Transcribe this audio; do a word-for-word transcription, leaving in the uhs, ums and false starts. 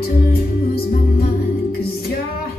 To lose my mind, 'cause you're.